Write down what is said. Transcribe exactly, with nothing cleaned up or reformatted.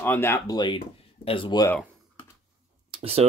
on that blade as well. So.